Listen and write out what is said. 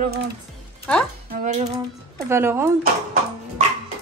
ها؟ Valorant. Valorant.